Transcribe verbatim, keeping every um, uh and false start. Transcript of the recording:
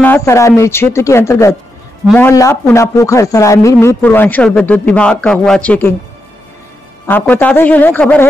सरायमीर क्षेत्र के अंतर्गत मोहल्ला पूना पोखर सरायमीर में पूर्वांचल विद्युत विभाग का हुआ चेकिंग। आपको बताते चलें, खबर है।